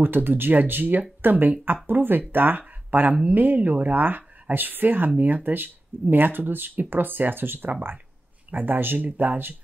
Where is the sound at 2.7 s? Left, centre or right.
Right.